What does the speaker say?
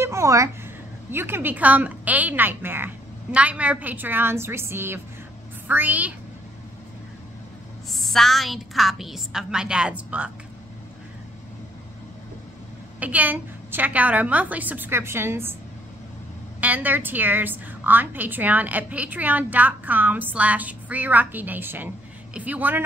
More, you can become a nightmare. Nightmare Patreons receive free signed copies of my dad's book. Again, check out our monthly subscriptions and their tiers on Patreon at patreon.com/freerockynation. If you want to